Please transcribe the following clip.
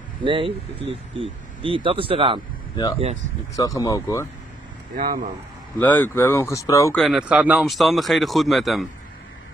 Nee, ik lieg die. Die, dat is eraan. Ja, Yes. ik zag hem ook hoor. Ja man. Leuk, we hebben hem gesproken en het gaat naar omstandigheden goed met hem.